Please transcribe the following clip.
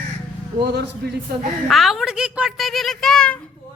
ಹೋದ ವರ್ಷ ಬಿಳಿ ತಂದು. ಆ ಹುಡ್ಗಿ ಕೊಡ್ತಾ ಇದ್ದಿಲ್ಲಕ್ಕ.